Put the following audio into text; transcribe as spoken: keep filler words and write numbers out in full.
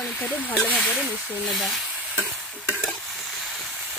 ପୁଣି ଥରେ ଭଲ ଭାବରେ ମିଶାଇ ନେବା।